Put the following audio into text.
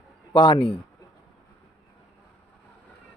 পানি।